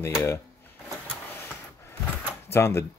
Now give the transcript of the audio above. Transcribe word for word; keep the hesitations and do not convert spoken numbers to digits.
The uh, it's on the.